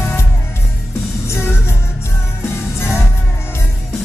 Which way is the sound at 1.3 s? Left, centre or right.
Left.